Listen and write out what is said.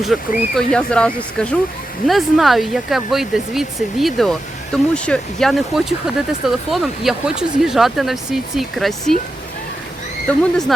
Дуже круто, я зразу скажу. Не знаю, яке вийде звідси відео, тому що я не хочу ходити з телефоном, я хочу з'їжджати на всій цій красі. Тому не знаю.